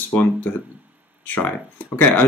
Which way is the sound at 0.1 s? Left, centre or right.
Left.